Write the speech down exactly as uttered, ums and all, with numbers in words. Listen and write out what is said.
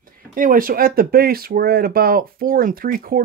Anyway, so at the base, we're at about four and three quarters.